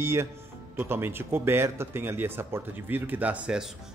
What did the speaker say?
Totalmente coberta, tem ali essa porta de vidro que dá acesso.